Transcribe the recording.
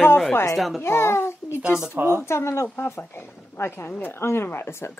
Road. It's down the path. You just walk down the little pathway. Okay, I'm gonna wrap this up.